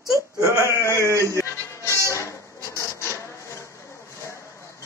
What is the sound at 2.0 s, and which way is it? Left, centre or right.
Music, left.